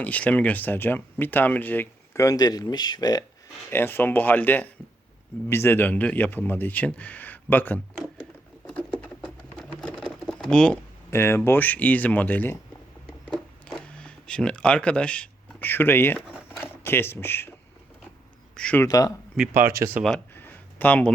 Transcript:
İşlemi göstereceğim. Bir tamirciye gönderilmiş ve en son bu halde bize döndü yapılmadığı için. Bakın. Bu Bosch Easy modeli. Şimdi arkadaş şurayı kesmiş. Şurada bir parçası var. Tam bunu